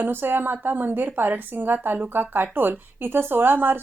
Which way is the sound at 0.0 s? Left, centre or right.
Right.